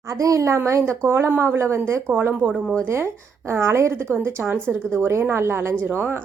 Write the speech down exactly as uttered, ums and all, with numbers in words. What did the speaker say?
அதுவும் இல்லாமல் இந்த கோலமாவில் வந்து கோலம் போடும்போது அலையிறதுக்கு வந்து சான்ஸ் இருக்குது, ஒரே நாளில் அலைஞ்சிரும்.